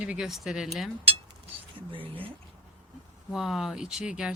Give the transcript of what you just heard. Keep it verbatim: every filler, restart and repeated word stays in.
Bir gösterelim. İşte böyle. Wow, içi gerçekten.